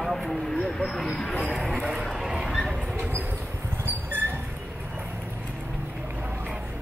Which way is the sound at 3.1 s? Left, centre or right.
Right.